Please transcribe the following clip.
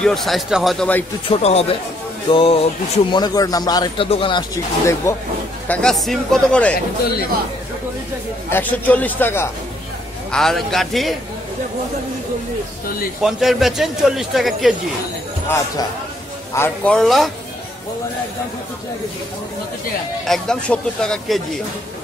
ভিডিওর সাইজটা হয়তো বা একটু ছোট হবে, তো কিছু মনে করেন। আমরা আরেকটা দোকান আসছি, একটু দেখবো। কাকা, সিম কত করে? 140 টাকা। আর গাঠি 50 বেচেন, 40 টাকা কেজি। আচ্ছা, আর করলা একদম 70 টাকা কেজি।